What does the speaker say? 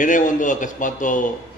ಏನೇ ಒಂದು ಅಕಸ್ಮಾತು.